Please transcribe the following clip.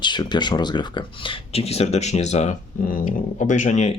Pierwszą rozgrywkę. Dzięki serdecznie za obejrzenie.